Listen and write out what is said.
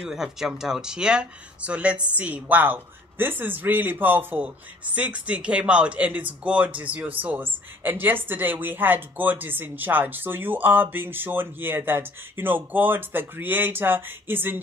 You have jumped out here. So let's see. Wow. This is really powerful. 60 came out and it's God is your source. And yesterday we had God is in charge. So you are being shown here that, you know, God, the creator, is in